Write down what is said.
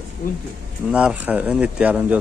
Narxi 17,5.